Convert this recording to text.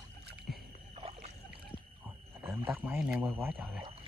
Để em tắt máy anh em ơi, quá trời rồi.